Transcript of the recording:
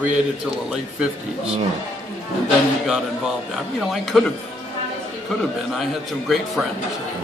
Created till the late 50s, and then he got involved. You know, I could have been. I had some great friends.